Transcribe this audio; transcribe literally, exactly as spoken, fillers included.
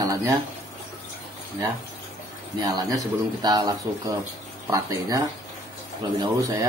Alatnya ya, ini alatnya. Sebelum kita langsung ke prakteknya, terlebih dahulu saya